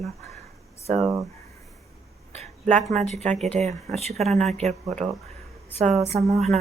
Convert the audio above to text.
So black magic ಆಗಿದೆ, ವಶೀಕರಣ ಆಗಿರ್ಬೋದು. ಸೊ ಸಂಮೋಹನ.